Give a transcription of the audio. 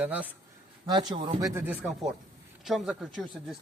Для нас почав робити дискомфорт. В чому заключився дискомфорт?